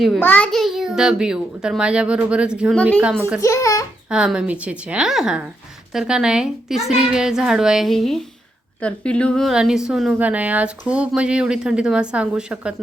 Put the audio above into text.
दबिऊ. तर माझ्याबरोबरच घेऊन मी कामं करते. हां, मम्मी छे. हां, तर का नाही तिसरी वेळ झाडू आहे ही. तर पिलू आणि सोनू का नाही आज खूप म्हणजे एवढी थंडी तुम्हाला सांगू शकत.